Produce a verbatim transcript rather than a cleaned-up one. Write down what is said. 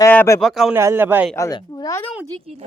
એ ભાઈ પકાવ ને હાલ ને ભાઈ હાલે. તું રાજો, હું જીકી.